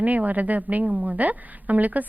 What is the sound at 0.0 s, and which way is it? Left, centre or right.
A woman's voice, right.